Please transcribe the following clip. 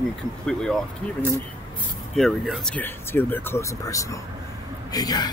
Me completely off. Can you even hear me? Here we go. Let's get a bit close and personal. Hey guys.